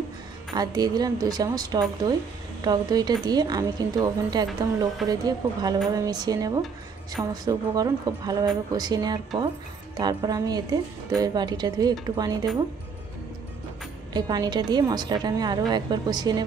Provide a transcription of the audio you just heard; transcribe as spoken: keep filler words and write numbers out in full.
আর দিয়ে দিলাম দু চামচ টক দই। টক দইটা দিয়ে আমি কিন্তু ওভেনটা একদম লো করে দিয়ে খুব ভালোভাবে মিশিয়ে নেব। সমস্ত উপকরণ খুব ভালোভাবে কষিয়ে নেওয়ার পর তারপর আমি এতে দইয়ের বাটিটা ধুয়ে একটু পানি দেব। এই পানিটা দিয়ে মশলাটা আমি আরও একবার কষিয়ে নেব।